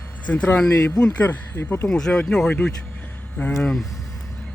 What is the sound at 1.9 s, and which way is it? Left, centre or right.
Speech, centre.